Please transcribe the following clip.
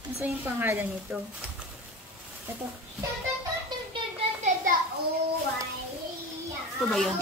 Nasaan yung pangalan nito? Ito. Ito ba yun?